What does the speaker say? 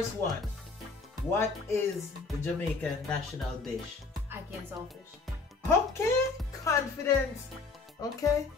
First one, what is the Jamaican national dish? Ackee and saltfish. Okay, confidence. Okay.